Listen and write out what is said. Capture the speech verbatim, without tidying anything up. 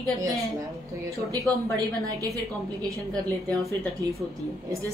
करते हैं। मैम, तो ये छोटी को हम बड़ी बना के फिर कॉम्प्लिकेशन कर लेते हैं और फिर तकलीफ होती है, इसलिए।